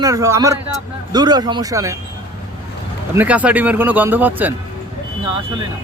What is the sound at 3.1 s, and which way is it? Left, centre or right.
A man's voice, centre.